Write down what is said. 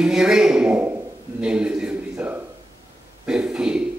Finiremo nell'eternità, perché?